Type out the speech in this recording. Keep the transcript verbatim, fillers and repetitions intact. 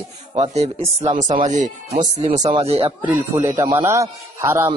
অতএব ইসলাম সমাজে, মুসলিম সমাজে এপ্রিল ফুল এটা মানা হারাম।